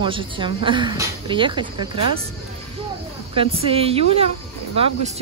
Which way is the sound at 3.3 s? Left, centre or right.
Centre.